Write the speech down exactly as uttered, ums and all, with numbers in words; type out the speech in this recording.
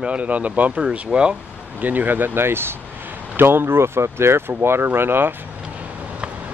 Mounted on the bumper as well. Again, you have that nice domed roof up there for water runoff.